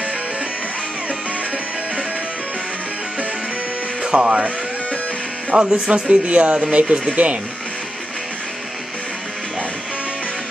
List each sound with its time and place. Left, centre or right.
4.1 s speech: right
5.5 s speech: right